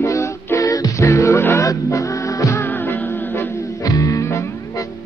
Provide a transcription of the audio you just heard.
Look into her mind.